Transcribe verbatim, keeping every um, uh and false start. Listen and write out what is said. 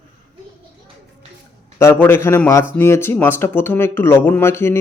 তারপর এখানে মাছ নিয়েছি। মাছটা প্রথমে একটু লবণ মাখিয়ে নিয়ে।